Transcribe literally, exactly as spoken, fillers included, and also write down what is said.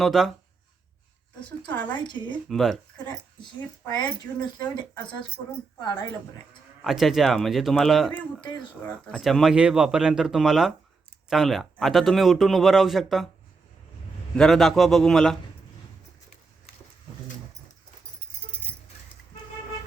नव्हता? तसं चालायचे. बर. खरं हे पायात जीव नसल्यावर असाच करून पाडायला बरायचं. अच्छा अच्छा, म्हणजे तुम्हाला बी होतंय सोडा तसं. अच्छा, मग हे वापरल्यानंतर तुम्हाला चांगलं. आता तुम्ही उठून उभं राहू शकता? जरा दाखवा बघू मला.